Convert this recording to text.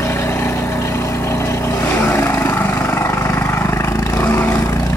(no speech)